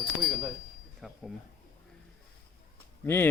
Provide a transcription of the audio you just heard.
คุยกันได้ ครับผม มี